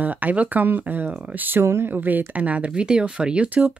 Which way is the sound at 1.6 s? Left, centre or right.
Right.